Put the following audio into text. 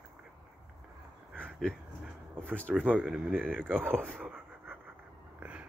Yeah, I'll press the remote in a minute and it'll go off.